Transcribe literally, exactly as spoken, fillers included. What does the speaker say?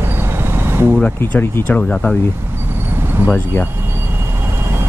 पूरा कीचड़ ही कीचड़ हो जाता अभी, बच गया।